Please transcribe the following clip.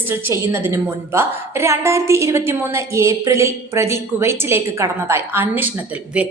ചെയ്യുന്നതിന് മുൻപ് 2023 ഏപ്രിലിൽ പ്രതി കുവൈറ്റിലേക്ക് കടന്നതായി അന്വേഷണത്തിൽ.